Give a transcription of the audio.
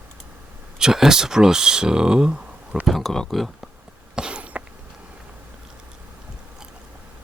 자, S 플러스로 평가받고요.